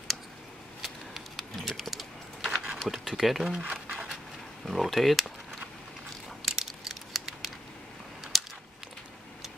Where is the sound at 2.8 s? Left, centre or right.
Centre.